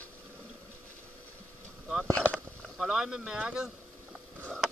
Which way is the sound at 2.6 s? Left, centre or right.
Centre.